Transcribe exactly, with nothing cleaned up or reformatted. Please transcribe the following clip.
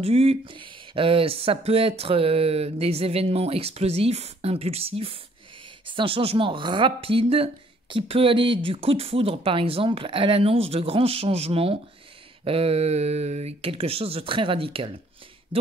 Euh, ça peut être euh, des événements explosifs, impulsifs. C'est un changement rapide qui peut aller du coup de foudre, par exemple, à l'annonce de grands changements, euh, quelque chose de très radical.